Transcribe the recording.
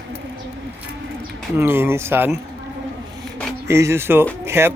นี่นิสสัน อีซูซุแคป